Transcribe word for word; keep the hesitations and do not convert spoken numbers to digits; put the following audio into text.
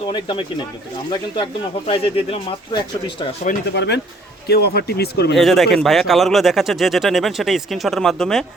অনেক দামে কিনে কিন্তু আমরা কিন্তু একদম অফার প্রাইসে দিয়ে দিলাম মাত্র একশো বিশ টাকা। সবাই নিতে পারবেন, কেউ অফারটি মিস করবেন না। এই যে দেখেন ভাইয়া কালারগুলো দেখাচ্ছে, যে যেটা নেবেন সেটা স্ক্রিনশটের মাধ্যমে।